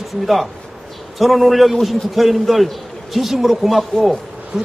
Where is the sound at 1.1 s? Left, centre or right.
Centre.